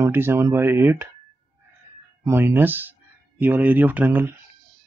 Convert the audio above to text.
77/8 minus ये वाला area of triangle.